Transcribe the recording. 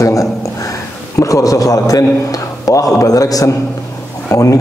Marka hore soo aragteen oo ah Ugbaad Aragsan oo nin.